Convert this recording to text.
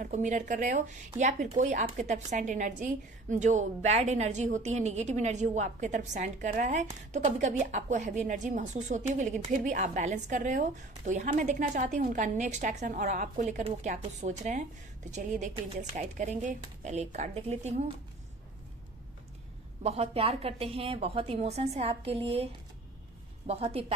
को मिरर कर रहे हो, या फिर कोई आपके तरफ सेंड एनर्जी, जो बैड एनर्जी होती है, निगेटिव एनर्जी, वो आपके तरफ सेंड कर रहा है। तो कभी कभी आपको हैवी एनर्जी महसूस होती होगी, लेकिन फिर भी आप बैलेंस कर रहे हो। तो यहाँ मैं देखना चाहती हूँ उनका नेक्स्ट एक्शन और आपको लेकर वो क्या कुछ सोच रहे हैं। तो चलिए देखते हैं, एंजल्स गाइड करेंगे। पहले एक कार्ड देख लेती हूँ। बहुत प्यार करते हैं, बहुत इमोशंस है आपके लिए, बहुत ही।